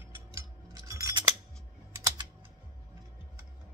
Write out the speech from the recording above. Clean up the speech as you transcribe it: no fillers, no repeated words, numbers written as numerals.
(no speech)